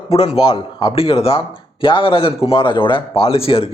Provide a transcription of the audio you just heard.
நட்புடன் வாழ் அப்படிங்கிறது தான் தியாகராஜன் குமாரராஜோட பாலிசியாக இருக்குது.